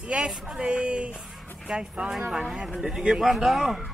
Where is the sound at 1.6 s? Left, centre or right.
Centre.